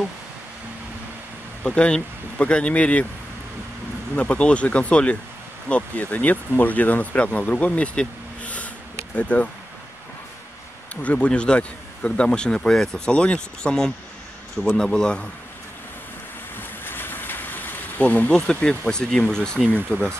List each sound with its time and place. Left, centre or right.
1.6 s speech: centre
4.1 s speech: left
11.0 s speech: left
16.5 s a sound: left
18.3 s speech: centre